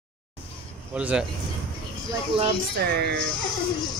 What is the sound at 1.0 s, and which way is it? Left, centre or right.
Speech, centre.